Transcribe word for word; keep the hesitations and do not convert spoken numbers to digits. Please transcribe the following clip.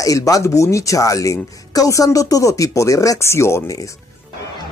El Bad Bunny Challenge, causando todo tipo de reacciones.